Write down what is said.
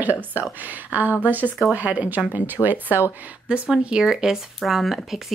Of. So let's just go ahead and jump into it. So this one here is from